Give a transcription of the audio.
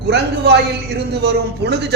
குரங்கு வாயில் இருந்து வரும் புனுகு.